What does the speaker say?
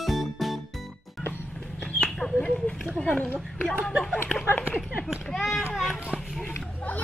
Subhanallah. Ya Allah.